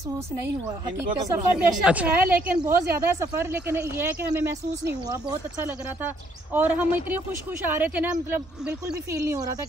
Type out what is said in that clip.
महसूस नहीं हुआ हकीकत। सफर बेशक है लेकिन बहुत ज्यादा सफर, लेकिन ये है कि हमें महसूस नहीं हुआ, बहुत अच्छा लग रहा था और हम इतनी खुश खुश आ रहे थे ना, मतलब बिल्कुल भी फील नहीं हो रहा था।